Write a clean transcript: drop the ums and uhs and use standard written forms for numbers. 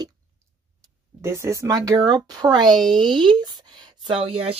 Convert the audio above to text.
This is my girl Praise. So yeah,